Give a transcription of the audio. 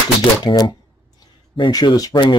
Ejecting them. Make sure the spring